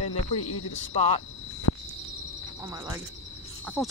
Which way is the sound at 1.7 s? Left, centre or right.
Left.